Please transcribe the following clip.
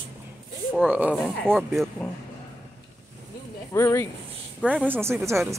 Four of them. Four big ones. Riri, grab me some sweet potatoes.